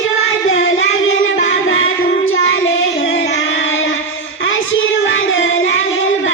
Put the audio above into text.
आशीर्वाद लागेल बाबा तुमच्या लेकराला, आशीर्वाद लागेल.